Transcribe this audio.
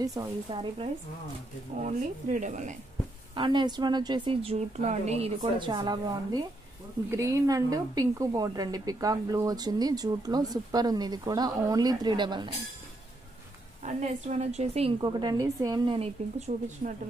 So ఈ sari price only 399. And next one వచ్చేసి జూట్లో అండి. ఇది కూడా చాలా బాగుంది. Green and pink border అండి, పికాక్ బ్లూ వచ్చింది జూట్లో, సూపర్ ఉంది. ఇది కూడా only 399. And next one వచ్చేసి ఇంకొకటి అండి. సేమ్ నేను ఈ పింక్ చూపించినట్టు.